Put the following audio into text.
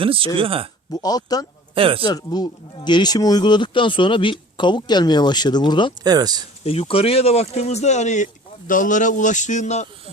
Çıkıyor ha. Bu alttan tekrar bu gelişimi uyguladıktan sonra bir kabuk gelmeye başladı buradan. Evet. Yukarıya da baktığımızda hani dallara ulaştığında.